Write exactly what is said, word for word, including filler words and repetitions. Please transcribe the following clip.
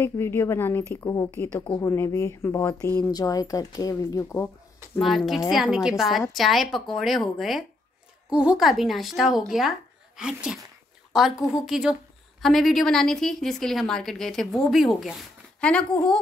एक वीडियो बनानी थी कुहू की, तो कुहू ने भी बहुत ही इंजॉय करके वीडियो को मार्केट से आने के बाद चाय पकौड़े हो गए, कुहू का भी नाश्ता हो गया। अच्छा, और कुहू की जो हमें वीडियो बनानी थी जिसके लिए हम मार्केट गए थे वो भी हो गया, है ना कुहू?